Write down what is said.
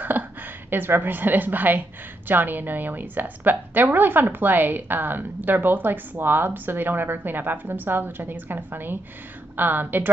is represented by Johnny and Naomi Zest. But they're really fun to play. They're both like slobs, so they don't ever clean up after themselves, which I think is kind of funny. It